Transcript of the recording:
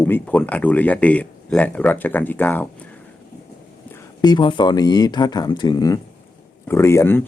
มิพลอดุลยเดชและรัชกาลที่ 9 ปีพศนี้ถ้าถามถึง เหรียญ